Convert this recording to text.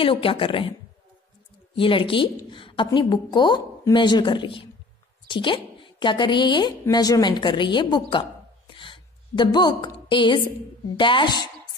लोग क्या कर रहे हैं? ये लड़की अपनी बुक को मेजर कर रही है, ठीक है। क्या कर रही है ये? मेजरमेंट कर रही है बुक का। The book is dash.